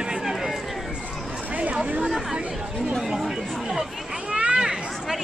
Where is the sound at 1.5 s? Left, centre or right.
Right.